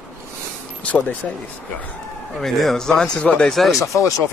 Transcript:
It's what they say. Yeah. I mean, you know, science is what they say. It's a philosophical.